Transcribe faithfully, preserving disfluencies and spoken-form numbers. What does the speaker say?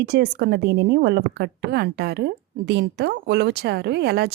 చేసుకున్న దీనిని ఉలవకట్టు అంటారు. దీంతో ఉలవచారు ఎలా.